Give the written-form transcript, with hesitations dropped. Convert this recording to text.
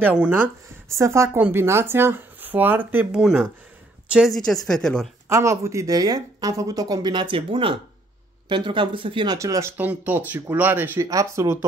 Întotdeauna să fac combinația foarte bună. Ce ziceți, fetelor? Am avut idee? Am făcut o combinație bună? Pentru că am vrut să fie în același ton tot și culoare și absolut.